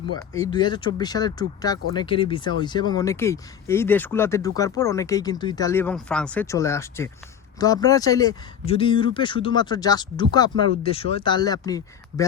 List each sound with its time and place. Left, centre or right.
0.4 s speech: centre